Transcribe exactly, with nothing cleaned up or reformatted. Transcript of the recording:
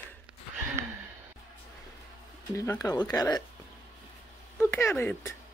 You're not gonna look at it? Look at it.